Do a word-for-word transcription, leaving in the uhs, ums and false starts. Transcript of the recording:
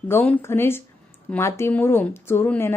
गौण खनिज माती मुरूम चोरून नेणाऱ्या.